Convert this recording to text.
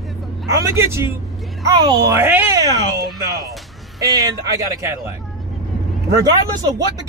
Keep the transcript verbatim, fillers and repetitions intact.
I'ma get you. Oh, hell no. And I got a Cadillac. Regardless of what the